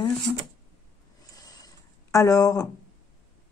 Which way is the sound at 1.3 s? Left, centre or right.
Left.